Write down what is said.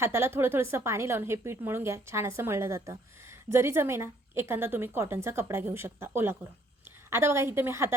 हाताला थोडं थोडंसं पाणी लावून हे पीठ मळून घ्या, छान असं मळलं जातं. जरी जमेना एखादा तुम्ही कॉटनचा कपडा घेऊ शकता ओला करून. आता बघा इथे मी हाताला.